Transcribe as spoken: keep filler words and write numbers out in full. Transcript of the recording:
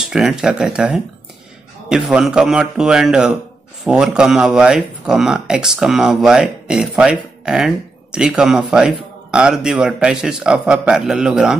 Student क्या कहता है, if one comma two and four comma five comma x comma y five and three comma five are the vertices of a parallelogram.